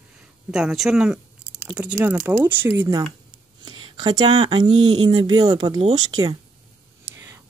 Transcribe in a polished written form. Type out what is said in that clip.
Да, на черном определенно получше видно. Хотя они и на белой подложке.